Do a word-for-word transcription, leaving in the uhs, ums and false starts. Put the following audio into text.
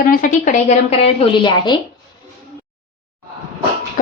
करण्यासाठी कढई गरम करायला ठेवलेली आहे.